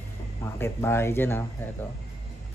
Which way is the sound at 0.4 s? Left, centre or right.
Centre.